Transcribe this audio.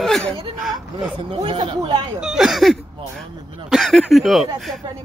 You don't know? Who is a fool on you? Yo.